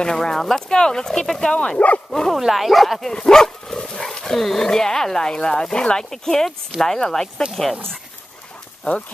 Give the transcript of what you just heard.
Around. Let's go. Let's keep it going. Ooh, Lila. Yeah, Lila. Do you like the kids? Lila likes the kids. Okay.